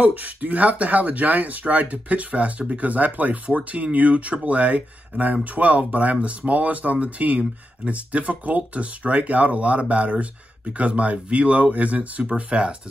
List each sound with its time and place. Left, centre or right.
0.0 s speech: right